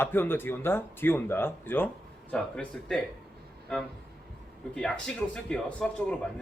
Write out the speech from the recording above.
앞에 온다, 뒤에 온다, 뒤에 온다. 그죠? 자, 그랬을 때 그냥 이렇게 약식으로 쓸게요. 수학적으로 맞는.